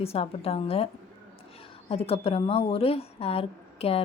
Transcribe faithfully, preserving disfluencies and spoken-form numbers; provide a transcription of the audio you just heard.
சாப்பிட்டாங்க. அதுக்கப்புறமா ஒரு ஹேர் கேர்.